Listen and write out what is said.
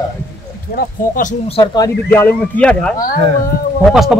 थोड़ा फोकस उन सरकारी विद्यालयों में किया जाए। फोकस।